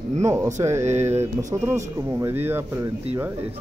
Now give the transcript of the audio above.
No, o sea, nosotros como medida preventiva,